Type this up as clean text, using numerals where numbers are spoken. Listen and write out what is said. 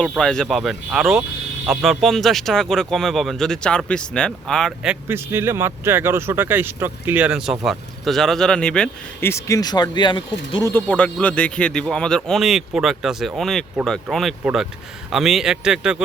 প্রাইজে পাবেন, আরও আপনার 50 টাকা করে কমে পাবেন যদি 4 পিস নেন। আর এক পিস নিলে মাত্র 1100 টাকা stock clearance offer. তো যারা যারা নেবেন স্ক্রিনশট দিয়ে আমি খুব দ্রুত প্রোডাক্টগুলো দেখিয়ে দিব। আমাদের অনেক প্রোডাক্ট আছে, অনেক প্রোডাক্ট, অনেক প্রোডাক্ট। আমি একটা একটা করে।